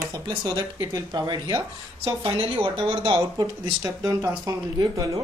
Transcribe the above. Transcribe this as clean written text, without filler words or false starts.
Supply, so that it will provide here. So finally, whatever the output the step down transformer will give 12.